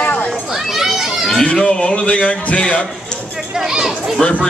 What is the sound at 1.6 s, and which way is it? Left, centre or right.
Speech, centre.